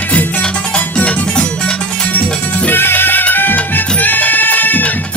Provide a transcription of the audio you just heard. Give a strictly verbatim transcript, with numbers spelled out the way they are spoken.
(no speech)